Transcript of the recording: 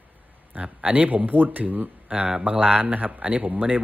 นะครับอันนี้ผมพูดถึง บางร้านนะครับ อันนี้ผมไม่ได้